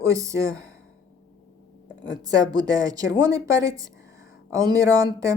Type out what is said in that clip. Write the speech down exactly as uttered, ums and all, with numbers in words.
Ось це буде червоний перець Алміранте.